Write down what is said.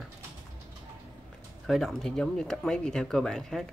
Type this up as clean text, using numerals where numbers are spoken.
Khởi động thì giống như các máy Viettel cơ bản khác.